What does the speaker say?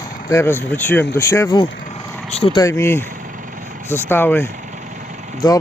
Teraz wróciłem do siewu. Już tutaj mi zostały.